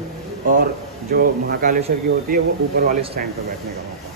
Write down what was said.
और जो महाकालेश्वर की होती है वो ऊपर वाले स्टैंड पर बैठने का मौका।